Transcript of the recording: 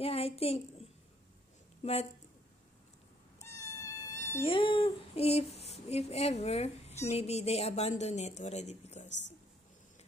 Yeah, I think. But yeah, if ever, maybe they abandon it already because.